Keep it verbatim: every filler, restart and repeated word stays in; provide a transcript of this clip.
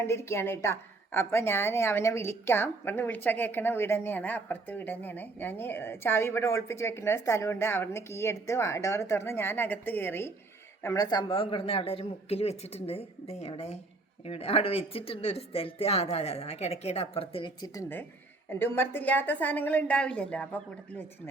കണ്ടിരിക്കുകയാണ് കേട്ടോ. അപ്പം ഞാൻ അവനെ വിളിക്കാം. ഇവിടുന്ന് വിളിച്ചാൽ കേൾക്കണ വീട് തന്നെയാണ്, അപ്പുറത്തെ വീട് തന്നെയാണ്. ഞാൻ ചാവി ഇവിടെ ഒളിപ്പിച്ച് വെക്കുന്ന സ്ഥലമുണ്ട്. അവിടുന്ന് കീ എടുത്ത് ഡോറ് തുറന്ന് ഞാൻ അകത്ത് കയറി. നമ്മുടെ സംഭവം കൊടുന്ന് അവിടെ ഒരു മുക്കിൽ വെച്ചിട്ടുണ്ട്. ഇത് എവിടെ ഇവിടെ അവിടെ വെച്ചിട്ടുണ്ട് ഒരു സ്ഥലത്ത്. ആ അതാ അതാ ആ കിടക്കയുടെ അപ്പുറത്ത് വെച്ചിട്ടുണ്ട്. എന്റെ ഉമ്മറത്തില്ലാത്ത സാധനങ്ങൾ ഉണ്ടാവില്ലല്ലോ, അപ്പോൾ കൂട്ടത്തിൽ വെച്ചിട്ടുണ്ട്.